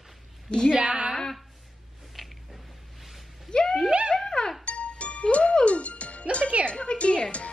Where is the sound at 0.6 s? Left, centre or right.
Right.